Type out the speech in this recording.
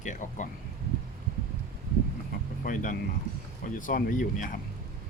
แกะออกก่อน นะครับค่อยๆดันมาก็จะซ่อนไว้อยู่เนี่ยครับ